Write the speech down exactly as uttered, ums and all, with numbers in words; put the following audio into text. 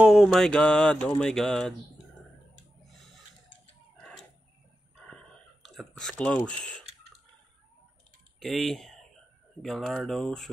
Oh my god, oh my god. That was close. Okay, Gallardo.